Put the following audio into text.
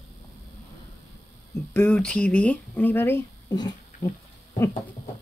Boo TV, anybody?